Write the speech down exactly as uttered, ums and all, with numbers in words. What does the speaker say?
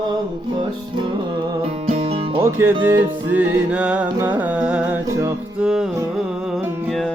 Kaşlım, ok edip sineme çaktın.